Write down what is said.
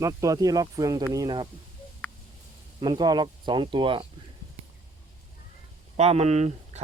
น็อตตัวที่ล็อกเฟืองตัวนี้นะครับ มันก็ล็อกสองตัว ว่ามัน